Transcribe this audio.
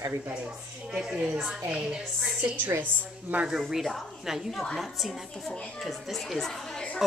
Everybody, it is a citrus margarita. Now, you have not seen that before because this is